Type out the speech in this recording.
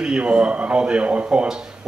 Or how they are all called.